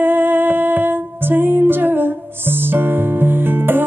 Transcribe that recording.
Dangerous.